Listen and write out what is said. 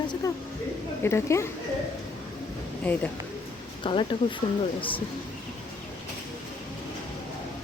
আছে তো এটাকে, এই দেখ কালারটা খুব সুন্দর এসছে।